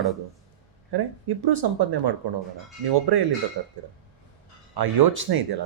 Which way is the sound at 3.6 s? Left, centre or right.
Right.